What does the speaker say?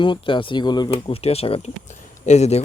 মুহূর্তে আছি গোলকগড় কুষ্টিয়া শাখাতে। এই যে দেখুন।